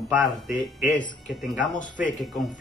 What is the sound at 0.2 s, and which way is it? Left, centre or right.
Speech, centre.